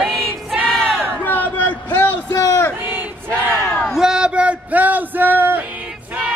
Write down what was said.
Leave town! Robert Pelzer! Leave town! Robert Pelzer! Leave town!